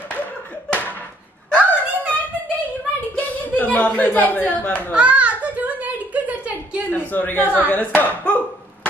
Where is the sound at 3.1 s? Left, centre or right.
Left.